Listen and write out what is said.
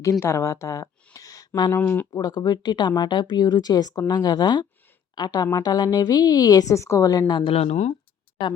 తర్వాత మనం ఉడకబెట్టి టమాటా ప్యూరీ చేసుకున్నాం కదా, ఆ టమాటాలు అనేవి వేసేసుకోవాలండి అందులోను.